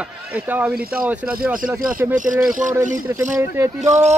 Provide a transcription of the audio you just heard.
Estaba habilitado, se la lleva, se la lleva, se mete el jugador de Mitre, se mete, tiró.